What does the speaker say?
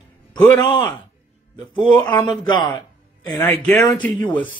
Put on the full armor of God, and I guarantee you will